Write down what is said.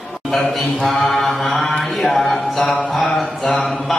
ปฏิภาหายะ สัพพะสัมป